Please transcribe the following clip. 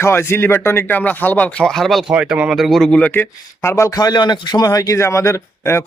খাওয়াইছি, লিভার টনিকটা আমরা হার্বাল খাওয়াইতাম আমাদের গরুগুলোকে। হার্বাল খাওয়াইলে অনেক সময় হয় কি যে আমাদের